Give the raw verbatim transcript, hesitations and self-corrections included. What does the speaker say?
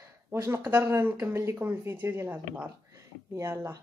واش نقدر نكمل لكم الفيديو ديال هذا النهار. يلا.